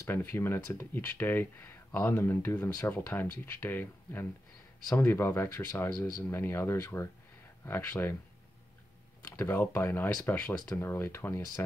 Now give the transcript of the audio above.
Spend a few minutes each day on them and do them several times each day. And some of the above exercises and many others were actually developed by an eye specialist in the early 20th century.